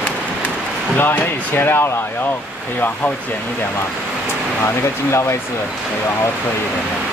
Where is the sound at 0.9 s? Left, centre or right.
Left.